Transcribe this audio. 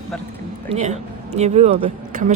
Bartkiem. Nie, nie byłoby.